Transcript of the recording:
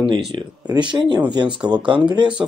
Индонезию. Решением Венского конгресса.